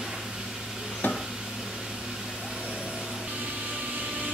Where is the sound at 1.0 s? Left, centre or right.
Left.